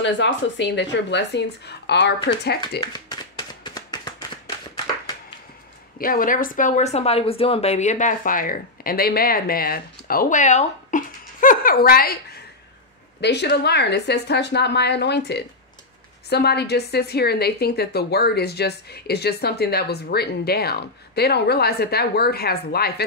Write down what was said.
Is also seeing that your blessings are protected. Yeah, whatever spell word somebody was doing, baby, it backfired. And they mad, mad. Oh, well. Right? They should have learned. It says, touch not my anointed. Somebody just sits here and they think that the word is just something that was written down. They don't realize that that word has life. It